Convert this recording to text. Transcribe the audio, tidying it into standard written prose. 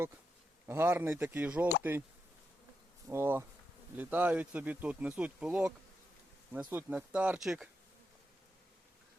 Гарний такий жовтий. О, літають собі тут, несуть пилок, несуть нектарчик.